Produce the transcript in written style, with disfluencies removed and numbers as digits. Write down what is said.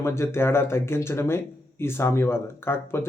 మధ్య తేడా తగ్గించడమే ఈ సామ్యవాదం. కాకపోతే.